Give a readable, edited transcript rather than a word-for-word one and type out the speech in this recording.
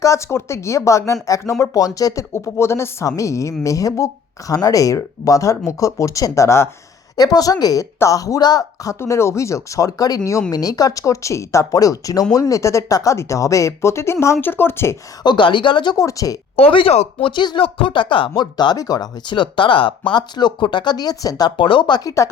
কাজ করতে গিয়ে বাগনান ১ নম্বর পঞ্চায়েতের উপপ্রধানের স্বামী মেহবুব খানারের বাধার মুখে পড়ছেন তারা। এ প্রসঙ্গে তাহুরা খাতুনের অভিযোগ, সরকারি নিয়ম মেনেই কাজ করছি, তারপরেও তৃণমূল নেতাদের টাকা দিতে হবে। প্রতিদিন ভাঙচুর করছে ও গালিগালাজও করছে। অভিযোগ, ২৫ লক্ষ টাকা মোট দাবি করা হয়েছিল, তারা ৫ লক্ষ টাকা দিয়েছেন, তারপরেও বাকি টাকা।